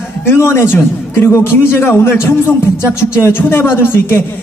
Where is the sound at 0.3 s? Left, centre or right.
Left.